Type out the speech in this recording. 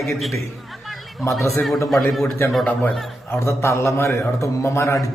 എത്തിയിട്ടേ മദ്രസയിൽ പോയിട്ടും പള്ളിയിൽ പോയിട്ട് ചെണ്ടോട്ടാൻ പോയത്. അവിടുത്തെ തള്ളമാര്, അവിടുത്തെ ഉമ്മമാരെ.